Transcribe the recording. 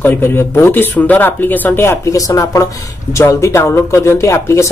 କରିପାରିବେ। ବହୁତ ହି ସୁନ୍ଦର ଆପ୍ଲିକେସନଟି। ଆପ୍ଲିକେସନ ଆପଣ ଜଲ୍ଦି ଡାଉନଲୋଡ କରିଦିଅନ୍ତୁ। ଆପ୍ଲିକେସନ।